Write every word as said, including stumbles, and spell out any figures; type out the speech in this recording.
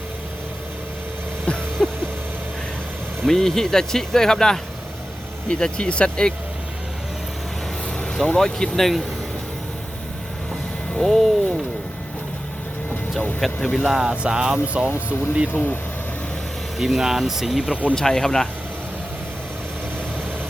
มีฮิตาชิด้วยครับนะ ฮิตาชิ ZX สองร้อยขีดหนึ่ง โอ้ เจ้าแคทเทอร์พิล่าสามสองศูนย์ ดี ทู ทีมงานสีประโคนชัยครับนะ